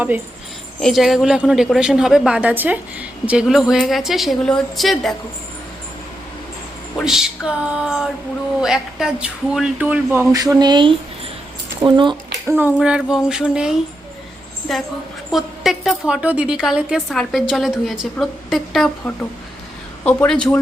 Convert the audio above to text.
হবে। এই জায়গাগুলো এখনও ডেকোরেশন হবে, বাদ আছে। যেগুলো হয়ে গেছে সেগুলো হচ্ছে দেখো পরিষ্কার পুরো, একটা ঝুল টুল বংশ নেই, কোনো নোংরার বংশ নেই। দেখো প্রত্যেকটা ফটো দিদি কালকে সার্ফের জলে ধুয়েছে, প্রত্যেকটা ফটো। ওপরে ঝুল।